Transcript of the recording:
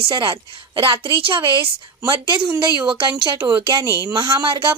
परिसरात रात्रीच्या वेळेस मद्यधुंद युवकांच्या टोळक्याने महामार्गावर.